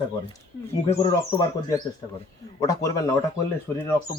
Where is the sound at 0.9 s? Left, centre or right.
Centre.